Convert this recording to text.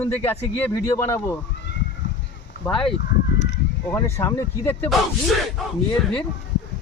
থেকে আজকে গিয়ে ভিডিও বানাবো। ভাই, ওখানে সামনে কি দেখতে পাচ্ছি? মেয়ের ভিড়।